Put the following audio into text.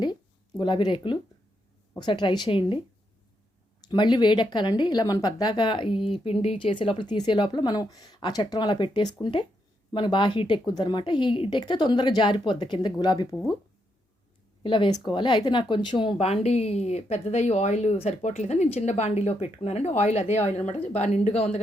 గులాబీ రేకులు ఒకసారి ట్రై చేయండి. మళ్ళీ వేడెక్కాలండి. ఇలా మనం పద్దాక ఈ పిండి చేసే లోపల తీసే లోపల మనం ఆ చట్రం అలా పెట్టేసుకుంటే మనకు బాగా హీట్ ఎక్కుద్ది అనమాట. హీట్ ఎక్కితే తొందరగా జారిపోద్ది కింద గులాబీ పువ్వు. ఇలా వేసుకోవాలి. అయితే నాకు కొంచెం బాండీ పెద్దదయ్యి ఆయిల్ సరిపోవట్లేదని నేను చిన్న బాండీలో పెట్టుకున్నానండి. ఆయిల్ అదే ఆయిల్ అనమాట, బాగా నిండుగా ఉంది.